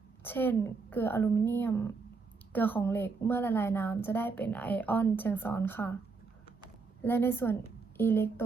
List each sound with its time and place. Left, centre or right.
0.3 s a woman's voice: centre
7.0 s a woman's voice: centre